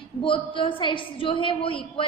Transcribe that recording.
Both sides जो है वो इक्वल।